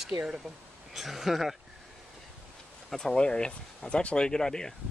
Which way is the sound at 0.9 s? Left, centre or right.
Centre.